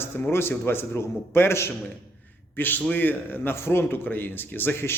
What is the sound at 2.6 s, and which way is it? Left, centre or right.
Speech, left.